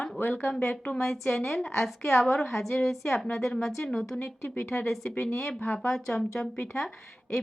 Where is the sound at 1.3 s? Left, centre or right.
Left.